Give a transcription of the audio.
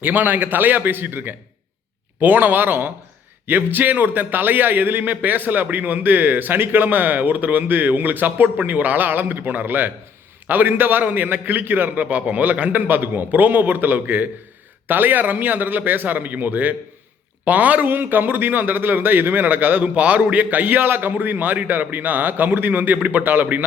ஏமா நான் இங்கே தலையா பேசிட்டு இருக்கேன். போன வாரம் எஃப்ஜேன்னு ஒருத்தன் தலையா எதுலையுமே பேசலை அப்படின்னு வந்து சனிக்கிழமை ஒருத்தர் வந்து உங்களுக்கு சப்போர்ட் பண்ணி ஒரு ஆளை அளந்துட்டு போனார்ல, அவர் இந்த வாரம் வந்து என்ன கிழிக்கிறாருன்ற பார்ப்போம். முதல்ல கண்டென்ட் பார்த்துக்குவோம். ப்ரோமோ பொறுத்தளவுக்கு தலையா ரம்யா அந்த இடத்துல பேச ஆரம்பிக்கும் போது பாருவும் கமருதீனும் அந்த இடத்துல இருந்தால் எதுவுமே நடக்காது. அதுவும் பாருடைய கையாளா கமருதீன் மாறிட்டார் அப்படின்னா கமருதீன் வந்து எப்படிப்பட்ட ஆள் அப்படின்னா